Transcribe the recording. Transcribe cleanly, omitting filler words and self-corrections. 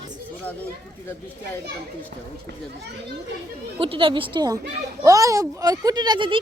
কুটিটা 20 টাকা। ওই কুটিটা যদি।